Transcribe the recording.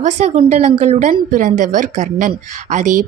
கவச குண்டலங்களுடன் பிறந்தவர் கர்ணன். அதே.